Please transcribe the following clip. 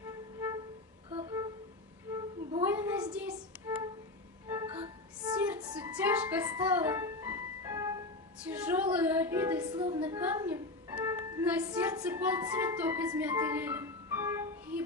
Как больно здесь, как сердцу тяжко стало. Тяжелою обидой, словно камнем, на сердце пал цветок из мяты лелю. И